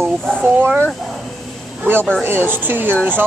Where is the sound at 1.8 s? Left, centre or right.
Right.